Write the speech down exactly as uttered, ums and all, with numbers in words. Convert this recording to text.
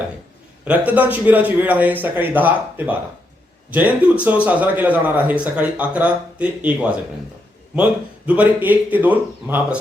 आहे. रक्तदान शिबिराची वेळ आहे सकाळी दहा ते बारा. जयंती उत्सव साजरा केला जाणार आहे सकाळी अकरा ते एक वाजेपर्यंत. मग दुपारी एक ते दोन महाप्रसाद.